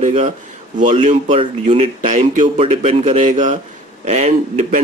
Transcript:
करेगा, volume per unit time के ऊपर डिपेंड करेगा, एंड डिपेंड।